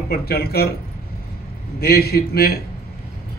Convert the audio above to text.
पर चलकर देश हित में।